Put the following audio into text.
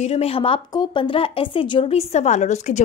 Video में हम आपको 15 ऐसे जरूरी सवाल और उसके।